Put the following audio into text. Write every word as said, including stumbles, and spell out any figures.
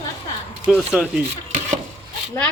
ও sorry. না।